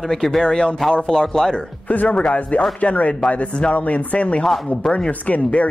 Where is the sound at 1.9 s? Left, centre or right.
Left.